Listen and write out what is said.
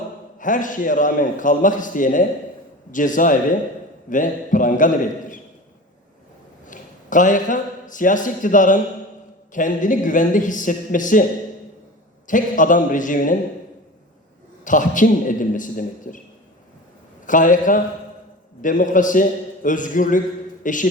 Her şeye rağmen kalmak isteyene cezaevi ve pranga demektir. KHK siyasi iktidarın kendini güvende hissetmesi, tek adam rejiminin tahkim edilmesi demektir. KHK demokrasi, özgürlük, eşitlik.